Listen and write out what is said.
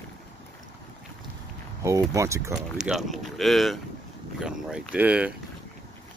Whole bunch of cars. You got them over there. You got them right there.